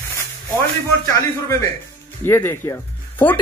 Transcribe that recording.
Only for 40 रुपए में। ये देखिए आप।